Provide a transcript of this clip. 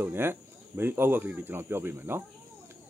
နဲ့ main အောက်ကလေးတွေကျွန်တော်ပြောပေးမယ်နော်။